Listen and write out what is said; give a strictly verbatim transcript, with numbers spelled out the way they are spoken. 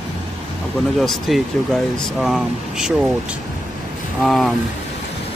I'm gonna just take you guys um short um.